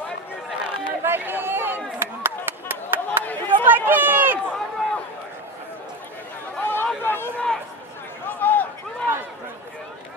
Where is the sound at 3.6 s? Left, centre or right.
Right.